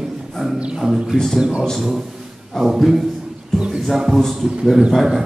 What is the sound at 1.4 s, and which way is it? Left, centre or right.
A man's voice, centre.